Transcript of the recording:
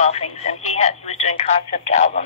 All things, and he was doing concept albums.